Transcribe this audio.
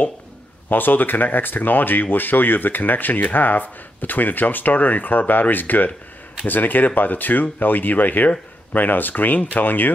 Also, the ConnectX technology will show you if the connection you have between the jump starter and your car battery is good. It's indicated by the two LED right here. Right now it's green, telling you.